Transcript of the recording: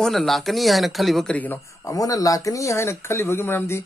ꯍꯟꯅ ꯂꯥꯛꯀꯅꯤ ꯍꯥꯏꯅ ꯈꯜꯂꯤꯕ ꯀꯔꯤꯒꯤꯅꯣ? ꯑꯃꯨꯛ ꯍꯟꯅ ꯂꯥꯛꯀꯅꯤ ꯍꯥꯏꯅ ꯈꯜꯂꯤꯕꯒꯤ ꯃꯔꯝꯗꯤ।